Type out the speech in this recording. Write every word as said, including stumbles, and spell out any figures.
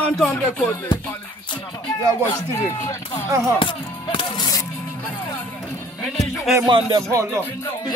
Anton record. Yeah, go Steven. Uh-huh. Hey man, them, hold up.